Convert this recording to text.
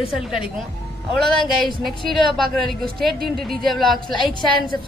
Result கிடைக்கும். அவ்வளோதான் guys. Next video பார்க்குற வரைக்கும் stay tuned to DJ Vlogs. Like, share and subscribe.